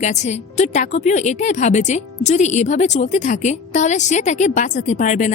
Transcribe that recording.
গেছে। তো টাকোপিও এটাই ভাবে যে যদি এভাবে চলতে থাকে তাহলে সে তাকে বাঁচাতে পারবে না।